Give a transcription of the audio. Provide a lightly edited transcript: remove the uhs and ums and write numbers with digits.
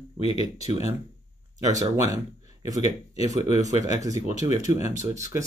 We get 2m, or sorry, 1m. If we have x is equal to 2, we have 2m. So it's